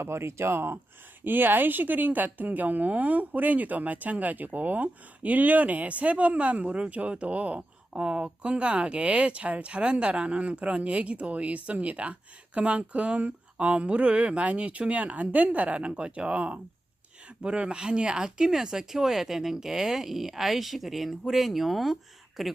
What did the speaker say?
버리죠. 이 아이시그린 같은 경우 후레뉴도 마찬가지고 1년에 3번만 물을 줘도 건강하게 잘 자란다라는 그런 얘기도 있습니다. 그만큼 물을 많이 주면 안 된다라는 거죠. 물을 많이 아끼면서 키워야 되는 게 이 아이시그린 후레뉴 그리고.